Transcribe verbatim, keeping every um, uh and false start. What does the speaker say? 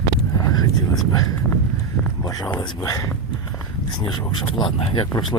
Хотілося б, бажалось би сніжок, щоб ладно, як пройшло.